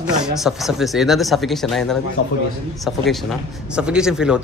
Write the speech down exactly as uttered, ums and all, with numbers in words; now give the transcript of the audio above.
సఫ్ సఫ్ ఏంటంటే సఫికేషన్, ఏంటంటే suffocation, suffocation feel అవుతుంది.